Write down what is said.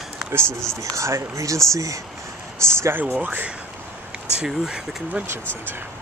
This is the Hyatt Regency Skywalk to the convention center.